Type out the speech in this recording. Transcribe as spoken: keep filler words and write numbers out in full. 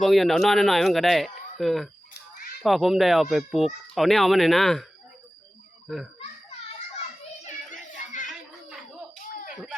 บิ่งอยู่เอานอนหน่อยๆมันก็ได้เออ พ่อผมได้เอาไปปลูกเอาแนวมันหน่อยนะ เออ